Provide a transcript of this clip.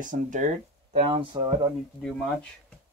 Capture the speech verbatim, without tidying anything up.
Some dirt down, so I don't need to do much.